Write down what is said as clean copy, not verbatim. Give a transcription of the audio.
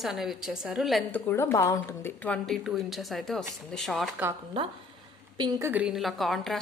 అనేవి ఇచ్చేసారు. లెంత్ కూడా బాగుంటుంది, 22 ఇంచెస్ అయితే వస్తుంది, షార్ట్ కాకుండా. పింక్ గ్రీన్ ఇలా కాంట్రాస్ట్.